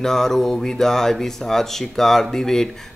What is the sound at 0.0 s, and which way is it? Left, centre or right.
Speech, centre.